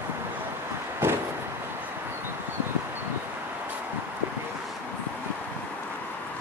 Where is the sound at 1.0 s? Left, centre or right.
Right.